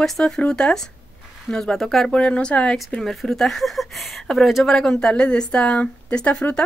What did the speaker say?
Puesto de frutas. Nos va a tocar ponernos a exprimir fruta. Aprovecho para contarles de esta fruta.